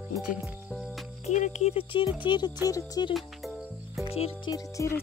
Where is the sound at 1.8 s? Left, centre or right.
Left.